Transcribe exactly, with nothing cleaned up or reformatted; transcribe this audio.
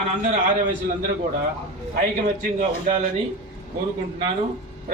మనందరూ ఆర్యవైశ్యులందరూ కూడా ఐకమత్యంగా ఉండాలని కోరుకుంటున్నాను.